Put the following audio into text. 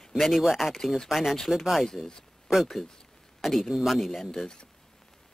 Many were acting as financial advisors, brokers, and even moneylenders.